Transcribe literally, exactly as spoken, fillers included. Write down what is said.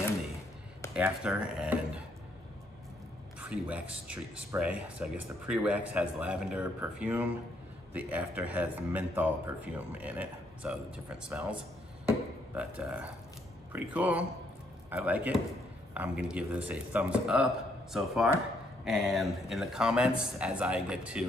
And the after and pre-wax treat spray. So I guess the pre-wax has lavender perfume. The after has menthol perfume in it. So the different smells. But uh, pretty cool. I like it. I'm gonna give this a thumbs up so far. And in the comments, as I get to